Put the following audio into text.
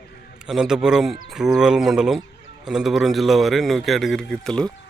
Anantapuram rural మండలం, అనంతపురం జిల్లా వారి న్యూ కేటగిరీ గిత్తలు.